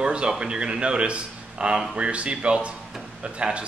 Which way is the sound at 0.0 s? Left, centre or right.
Right.